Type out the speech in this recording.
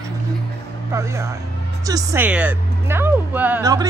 Probably not. Just say it. No. Nobody.